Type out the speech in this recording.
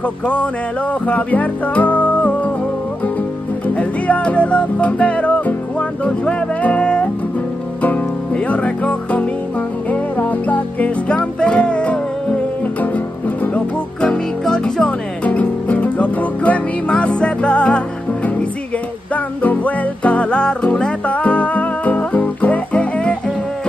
Con el ojo abierto. El día de los bomberos, cuando llueve, yo recojo mi manguera pa' que escampe. Lo busco en mis colchones, lo busco en mi maceta y sigue dando vuelta la ruleta.